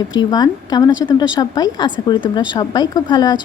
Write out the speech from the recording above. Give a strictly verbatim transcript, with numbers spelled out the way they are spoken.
Everyone, কেমন আছো তোমরা সবাই? আশা করি তোমরা সবাই খুব ভালো আছো।